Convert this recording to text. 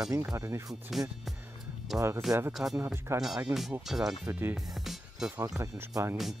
Garmin-Karte nicht funktioniert, weil Reservekarten habe ich keine eigenen hochgeladen für Frankreich und Spanien.